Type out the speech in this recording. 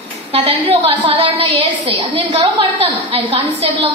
నా తండ్రి ఒక సాధారణ ఏఎస్ఐ, అది నేను గర్వపడతాను. ఆయన కానిస్టేబుల్.